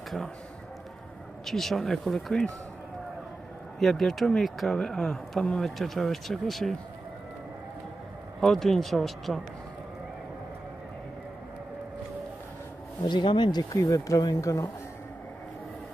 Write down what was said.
Ci sono, eccole qui, via Pietro Micca, fammi mettere attraverso così, auto in sosta. Praticamente qui provengono.